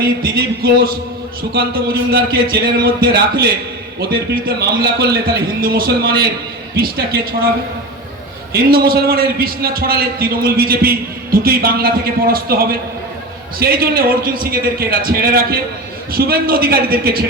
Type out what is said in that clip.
দিলীপ ঘোষ, সুকান্ত মজুমদারকে জেলের মধ্যে রাখলে, ওদের বিরুদ্ধে মামলা করলে তাহলে হিন্দু মুসলমানের বিষটা কে ছড়াবে? হিন্দু মুসলমানের বিষ না ছড়ালে তৃণমূল বিজেপি দুটোই বাংলা থেকে পরাস্ত হবে। সেই জন্য অর্জুন সিং এদেরকে এরা ছেড়ে রাখে, শুভেন্দু অধিকারীদেরকে ছেড়ে।